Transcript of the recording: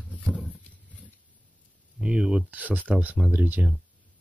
И вот состав, смотрите.